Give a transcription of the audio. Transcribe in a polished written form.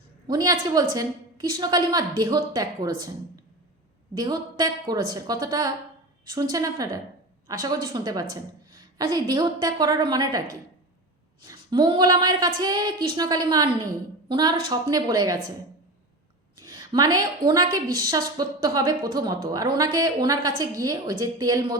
উনি আজকে বলছেন কৃষ্ণকালী মা দেহত্যাগ করেছেন। দেহত্যাগ করেছে কথাটা শুনছেন আপনারা? আশা করছি শুনতে পাচ্ছেন। আচ্ছা, এই দেহত্যাগ করার মানেটা কি? মঙ্গলা মায়ের কাছে কৃষ্ণকালী মা আর নেই, ওনার স্বপ্নে বলে গেছে। মানে ওনাকে বিশ্বাস করতে হবে প্রথমত, আর ওনার কাছে গিয়ে ওই যে তেল।